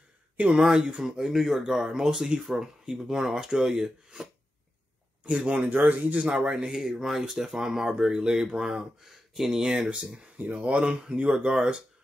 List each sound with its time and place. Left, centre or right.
0.6 s speech: centre
5.4 s speech: centre
5.7 s speech: right
6.2 s speech: right; by 9.6 s centre
9.6 s speech: right
10.3 s speech: right